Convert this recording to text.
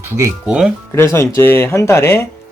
두 개 있고, 그래서 이제 한 달에